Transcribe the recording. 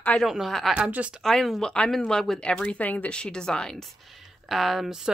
I don't know how, I'm in love with everything that she designs.